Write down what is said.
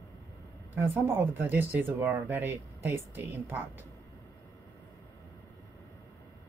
Some of the dishes were very tasty in part.